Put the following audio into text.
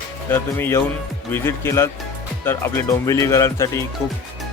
तर तुम्ही येऊन व्हिजिट केलात तर आपल्या डोंबिवलीकरांसाठी खूप.